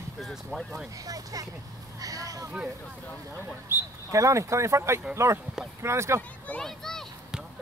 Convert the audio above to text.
Is this white line. Come here. The idea is to line down one. Okay, Lani, come in front. Hey, Lauren, come on, let's go. The line.